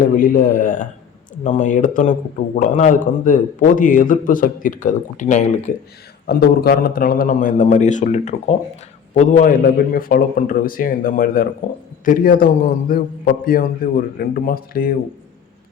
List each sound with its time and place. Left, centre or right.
0.0 s a man's voice: left
6.2 s a man's voice: left